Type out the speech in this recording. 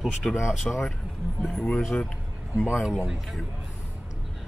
Stood outside. It was a mile-long queue.